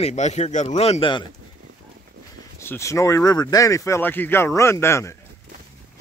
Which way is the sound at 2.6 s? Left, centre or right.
Centre.